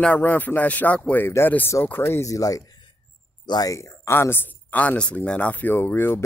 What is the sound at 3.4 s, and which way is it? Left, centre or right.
Speech, left.